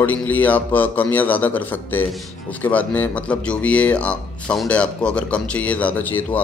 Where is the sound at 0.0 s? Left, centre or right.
Left.